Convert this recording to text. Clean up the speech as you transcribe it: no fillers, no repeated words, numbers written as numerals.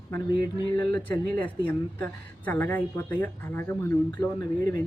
మన వేడి నీళ్ళల్లో చన్నీళ్ళు వేస్తే ఎంత చల్లగా అయిపోతాయో అలాగా మన ఒంట్లో ఉన్న వేడి.